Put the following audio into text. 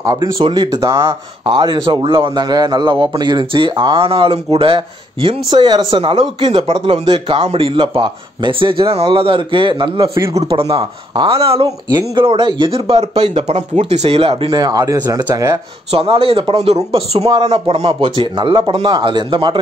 அப்படின்னு சொல்லிட்டு தான் ஆடியன்ஸாக உள்ளே வந்தாங்க. நல்லா ஓப்பனிங் இருந்துச்சு. ஆனாலும் கூட இம்சை அரசன் அளவுக்கு இந்த படத்தில் வந்து காமெடி இல்லைப்பா. மெசேஜ்லாம் நல்லா தான் இருக்குது, நல்ல ஃபீல் குட் படம் தான். ஆனாலும் எங்களோட எதிர்பார்ப்பை இந்த படம் பூர்த்தி செய்யலை அப்படின்னு ஆடியன்ஸ் நினச்சாங்க. ஸோ அதனாலே இந்த படம் வந்து ரொம்ப சுமாரான படமாக போச்சு. நல்ல படம் தான், அதில் எந்த மாற்றம்.